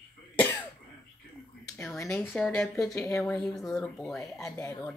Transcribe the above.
And when they showed that picture of him when he was a little boy, I daggone.